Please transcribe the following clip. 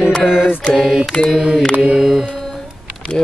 Birthday to you.